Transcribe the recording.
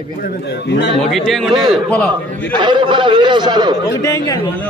ఒకటే. 5 రూపాయల వీరేశాలు.